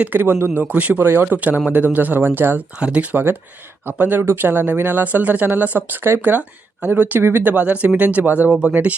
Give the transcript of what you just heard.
शेतकरी बंधूंनो, कृषीपुरा यूट्यूब चॅनलमध्ये तुमचं सर्वांचे आज हार्दिक स्वागत. आपण जर यूट्यूब चॅनल नवीन आला असाल तर चॅनलला सबस्क्राईब करा आणि रोजचे विविध बाजार समित्यांचे बाजारभाव बघण्यासाठी.